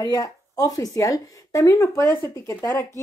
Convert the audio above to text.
María Oficial. También nos puedes etiquetar aquí.